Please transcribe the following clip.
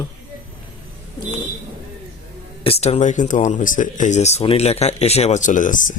Stand by কিন্তু on হয়েছে, এই যে সোনি লেখা এসে আবার চলে যাচ্ছে।